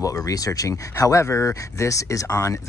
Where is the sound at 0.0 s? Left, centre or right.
Left.